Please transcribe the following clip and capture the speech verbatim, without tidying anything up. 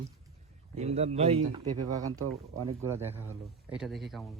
ইমদাদ ভাই। পেঁপে বাগান তো অনেকগুলো দেখা হলো, এটা দেখে কেমন?